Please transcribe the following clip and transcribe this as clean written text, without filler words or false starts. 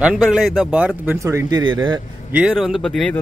நண்பர்களே, இதான் Bharat பென்ஸோட interior. Gear வந்து பார்த்தீங்கன்னா இது.